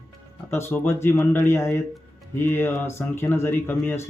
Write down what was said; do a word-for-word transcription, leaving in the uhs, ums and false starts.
आता सोबत जी मंडळी आहेत ही अ, संख्येनं जरी कमी असली.